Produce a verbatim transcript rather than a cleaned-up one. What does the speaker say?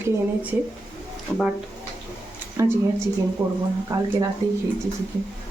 এনেছে, বাট আজকে আর চিকেন করবো না, কালকে রাতেই খেয়েছি চিকেন।